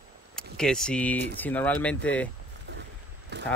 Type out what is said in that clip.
Que si normalmente.